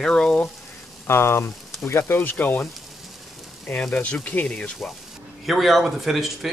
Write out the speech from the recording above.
We got those going, and zucchini as well. Here we are with the finished fish.